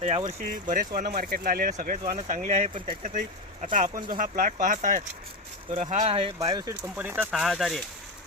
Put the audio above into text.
तर यावर्षी बरेच वाहनं मार्केटला आलेले आहे, सगळेच वाहनं चांगले आहे, पण त्याच्यातही आता आपण जो हा प्लॉट पाहत आहे तर हा आहे बायोसीड कंपनीचा 6001.